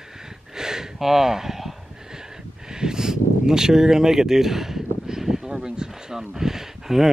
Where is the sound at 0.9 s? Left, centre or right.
Centre.